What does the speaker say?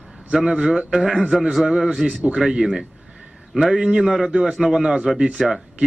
За незалежність України. На війні народилась нова назва бійця.